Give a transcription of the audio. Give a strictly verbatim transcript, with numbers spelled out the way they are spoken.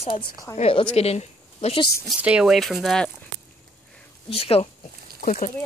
Alright, let's get in. Let's just stay away from that. Just go. Quickly.